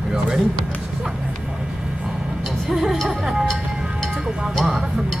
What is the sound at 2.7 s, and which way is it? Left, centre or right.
Music, centre.